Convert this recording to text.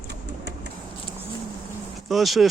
Дальше.